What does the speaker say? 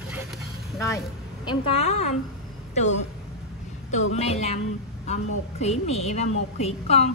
Rồi em có tượng. Tượng này là một khỉ mẹ và một khỉ con.